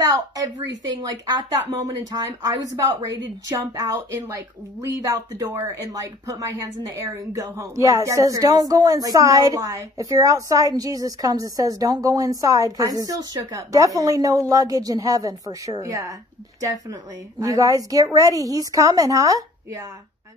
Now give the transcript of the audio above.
About everything, like at that moment in time, I was about ready to jump out and like leave out the door and like put my hands in the air and go home. like, Yeah, it says don't go inside. Like, no lie. If you're outside and Jesus comes, it says don't go inside because I'm still shook up. Definitely no luggage in heaven for sure. Yeah, definitely. You guys get ready. He's coming, huh? Yeah.